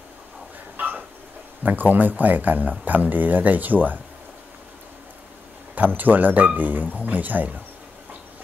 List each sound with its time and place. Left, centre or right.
0.7 s dog: right
1.6 s speech: right
5.8 s speech: right